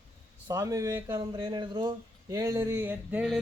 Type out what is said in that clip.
ಸ್ವಾಮಿ ವಿವೇಕಾನಂದರು ಏನು ಹೇಳಿದ್ರು? ಏಳಿರಿ ಎದ್ದೇಳಿರಿ.